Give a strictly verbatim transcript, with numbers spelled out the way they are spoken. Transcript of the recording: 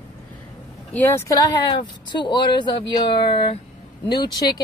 Yes, could I have two orders of your new chicken?